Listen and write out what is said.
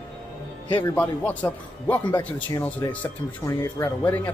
Hey everybody, what's up? Welcome back to the channel. Today is September 28th. We're at a wedding at